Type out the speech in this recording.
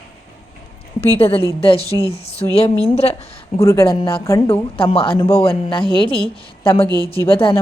ಪೀಠದಲ್ಲಿದ್ದ ಶ್ರೀ ಸುಯಮೀಂದ್ರ ಗುರುಗಳನ್ನು ಕಂಡು ತಮ್ಮ ಅನುಭವವನ್ನು ಹೇಳಿ ತಮಗೆ ಜೀವದಾನ.